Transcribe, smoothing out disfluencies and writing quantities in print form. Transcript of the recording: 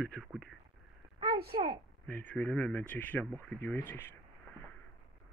Götür quduyu. Ayşe. Mən söyləmirəm, mən çəkirəm, bax videoya çəkirəm.